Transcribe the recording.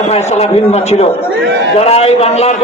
ফয়সালা ভিন্ন ছিল। যারা এই বাংলার।